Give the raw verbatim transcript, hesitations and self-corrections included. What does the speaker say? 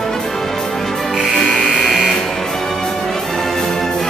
(no speech)